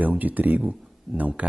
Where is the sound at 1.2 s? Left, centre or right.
Right.